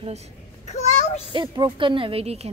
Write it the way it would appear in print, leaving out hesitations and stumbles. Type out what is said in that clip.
Close. Close. It's broken already. Can.